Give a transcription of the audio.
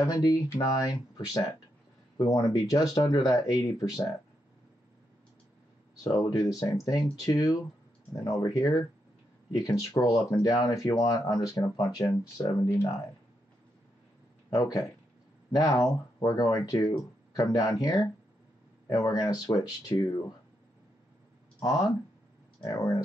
79%. We want to be just under that 80%. So we'll do the same thing, 2, and then over here, you can scroll up and down if you want. I'm just going to punch in 79. Okay, now we're going to come down here and we're going to switch to on, and we're going to